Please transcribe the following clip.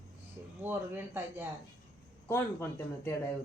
બોર વીણતા ગયા. કોણ કોણ તમને તેડાવ્યું?